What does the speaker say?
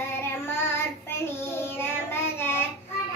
பரமார்ப்பணே நமக.